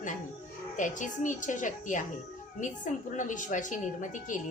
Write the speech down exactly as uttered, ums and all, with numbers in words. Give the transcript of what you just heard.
नाही. त्याचीच मी इच्छाशक्ती आहे. मीच संपूर्ण विश्वाची निर्मिती केली.